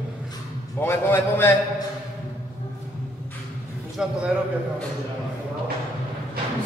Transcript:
Poďme, poďme, poďme. Nič vám to nerobia.